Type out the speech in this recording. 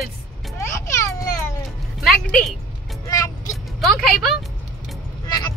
ମ୍ୟାକଡି। କଣ ଖାଇବ?